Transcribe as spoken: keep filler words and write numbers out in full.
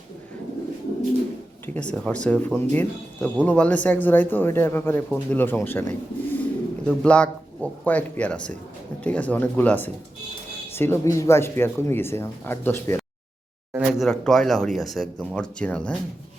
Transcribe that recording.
ঠিক আছে, হোয়াটসঅ্যাপে ফোন দিন। তো ব্লু বার্লেস এক জোড়াই তো, ওইটা ব্যাপারে ফোন দিলেও সমস্যা নেই। কিন্তু ব্ল্যাক কয়েক পেয়ার আছে, ঠিক আছে, অনেকগুলো আছে, ছিল বিশ বাইশ পেয়ার, কমে গেছে আট দশ পেয়ার। এখানে এক জোড়া টয় লাহোরি আছে, একদম অরিজিনাল, হ্যাঁ।